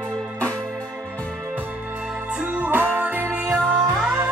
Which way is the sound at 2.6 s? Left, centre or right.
Right.